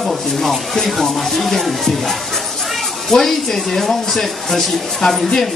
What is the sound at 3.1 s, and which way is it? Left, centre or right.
Speech, centre.